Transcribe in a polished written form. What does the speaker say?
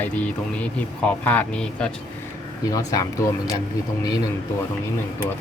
ดีตรงนี้ที่คอพาดนี่ก็ มีน็อต3ตัวเหมือนกันคือตรงนี้1ตัวตรงนี้1ตัว